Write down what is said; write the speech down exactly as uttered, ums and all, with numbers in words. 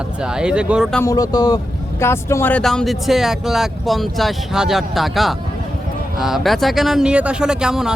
আচ্ছা, এই যে গরুটা মূলত কাস্টমারের দাম দিচ্ছে এক লাখ পঞ্চাশ হাজার টাকা। বেচা কেনার নিয়ত আসলে কেমন?